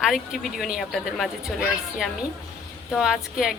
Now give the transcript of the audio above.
আরেকটি ভিডিও নিয়ে আপনাদের মাঝে চলে আসছি আমি। তো আজকে।